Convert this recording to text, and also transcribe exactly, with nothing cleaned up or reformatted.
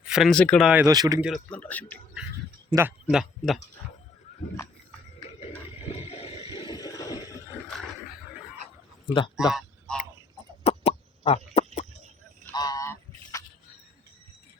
Friends, ఇక్కడ ఏదో shooting జరుగుతుందంట. షూటింగ్. దా దా దా దా దా. ఆ.